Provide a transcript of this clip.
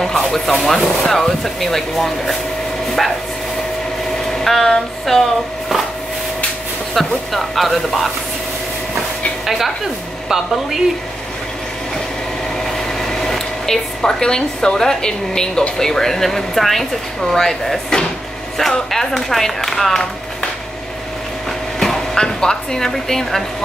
Call with someone, so it took me like longer. But so we'll start with the out of the box. I got this Bubly, a sparkling soda in mango flavor, and I'm dying to try this. So as I'm trying, unboxing everything, I'm